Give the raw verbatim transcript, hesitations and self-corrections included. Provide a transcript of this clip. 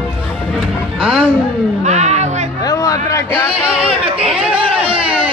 Anda. ¡Eh, eh, eh! ¡Metiche, órale!